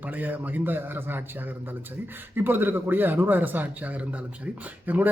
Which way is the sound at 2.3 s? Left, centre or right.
Right.